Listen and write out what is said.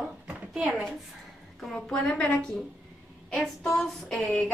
Tienes, como pueden ver aquí, estos